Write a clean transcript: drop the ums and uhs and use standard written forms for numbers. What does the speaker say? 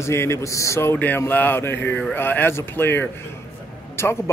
In, it was so damn loud in here. As a player, talk about.